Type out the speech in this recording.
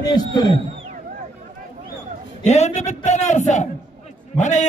Eshittiring. Endi bitta narsa. Mana.